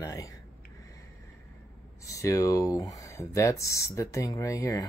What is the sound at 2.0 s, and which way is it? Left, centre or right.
Speech, centre.